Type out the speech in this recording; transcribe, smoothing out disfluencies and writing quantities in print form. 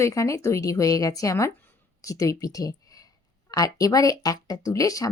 এখানে তৈরি হয়ে গেছে আমার চিতই পিঠে। আর এবারে একটা তুলে।